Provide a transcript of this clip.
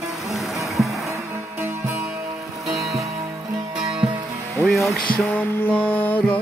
Oy akşamlar.